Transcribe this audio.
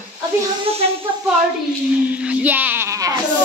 अभी हम लोग करेंगे पार्टी। Yes.